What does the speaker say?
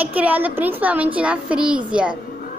É criada principalmente na Frísia.